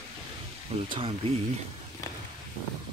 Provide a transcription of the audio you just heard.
For the time being.